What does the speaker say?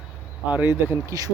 আর এই দেখেন কি।